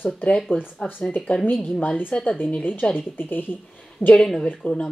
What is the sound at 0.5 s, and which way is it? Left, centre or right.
Speech, left.